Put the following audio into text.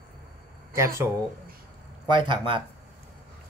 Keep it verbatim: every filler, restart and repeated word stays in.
Kẹp sổ quay thẳng mặt.